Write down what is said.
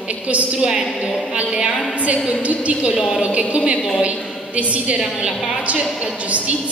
E costruendo alleanze con tutti coloro che come voi desiderano la pace, la giustizia.